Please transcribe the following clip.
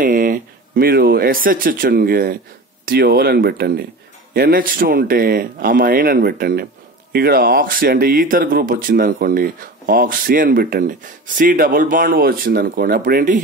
మీరు SH వచ్చింది thiol అని పెట్టండి. NH2 ఉంటే అమైన్ అని పెట్టండి. ఇక్కడ ఆక్సీ అంటే ఈథర్ గ్రూప్ వచ్చింది అనుకోండి, ఆక్సీ అని పెట్టండి. C double bond O వచ్చింది అనుకోండి, అప్పుడు ఏంటి?